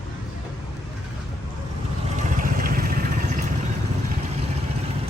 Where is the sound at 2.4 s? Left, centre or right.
Right.